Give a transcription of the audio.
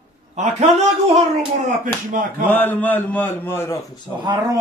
Ака, нагӯ ҳароморо дар пеши ма, ака. Майли, майли, майли, майли, рафиқ, салом. Ҳаром.